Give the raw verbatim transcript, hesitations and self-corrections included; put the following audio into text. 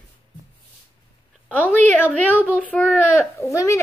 Only available for a limited.